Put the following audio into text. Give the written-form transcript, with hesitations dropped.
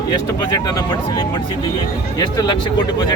ಎಷ್ಟು ಬಜೆಟನ್ನು ಮಂಡಿಸಿದ್ದೀವಿ, ಎಷ್ಟು ಲಕ್ಷ ಕೋಟಿ ಬಜೆಟ್.